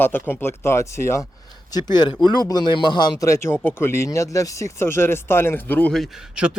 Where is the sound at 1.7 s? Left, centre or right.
Left.